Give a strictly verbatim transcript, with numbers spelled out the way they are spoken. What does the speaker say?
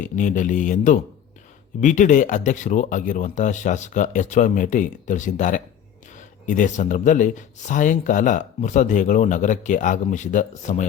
ನೀಡಲಿ ಎಂದು ಬಿಟಿಡಿಎ ಅಧ್ಯಕ್ಷರು ಆಗಿರುವಂಥ ಶಾಸಕ ಎಚ್ ವೈ ಮೇಟಿ ತಿಳಿಸಿದ್ದಾರೆ. ಇದೇ ಸಂದರ್ಭದಲ್ಲಿ ಸಾಯಂಕಾಲ ಮೃತದೇಹಗಳು ನಗರಕ್ಕೆ ಆಗಮಿಸಿದ ಸಮಯ.